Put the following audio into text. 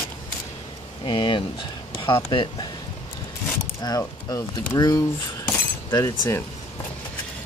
And pop it out of the groove that it's in.